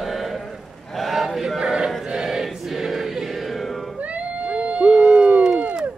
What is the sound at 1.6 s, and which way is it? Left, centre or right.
Chant, centre.